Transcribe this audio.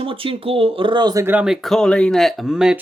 Odcinku rozegramy kolejne mecze.